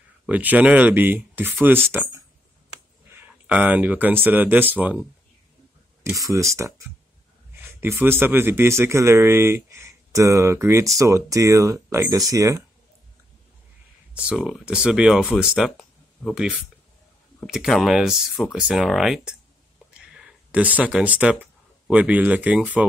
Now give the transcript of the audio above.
Would generally be the first step. And we will consider this one the first step. The first step is the basic Hillary, the great swordtail, like this here. So this will be our first step. Hope the camera is focusing alright. The second step will be looking for